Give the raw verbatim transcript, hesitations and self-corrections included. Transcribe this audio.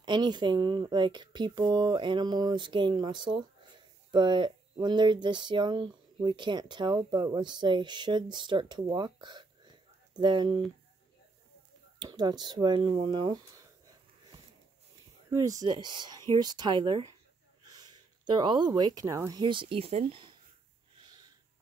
Anything, like people, animals gain muscle, but when they're this young, we can't tell, but once they should start to walk, then that's when we'll know. Who is this? Here's Tyler. They're all awake now. Here's Ethan.